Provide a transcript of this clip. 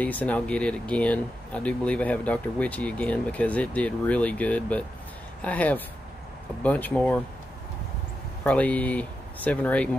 Decent, I'll get it again. I do believe I have a Dr. Witchy again because it did really good, but I have a bunch more, probably 7 or 8 more.